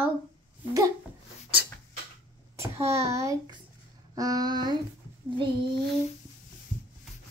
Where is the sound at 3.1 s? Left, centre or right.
Centre.